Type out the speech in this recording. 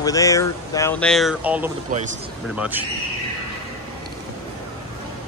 Over there, down there, all over the place, pretty much.